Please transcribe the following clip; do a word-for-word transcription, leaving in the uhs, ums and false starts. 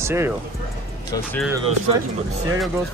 Cereal. So cereal goes first. Cereal goes.